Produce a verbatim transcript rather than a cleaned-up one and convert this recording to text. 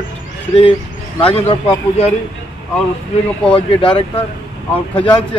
श्री नागेंद्रप्पा पुजारी और श्रीलिंगप्पा वग्गी डायरेक्टर और खजांची।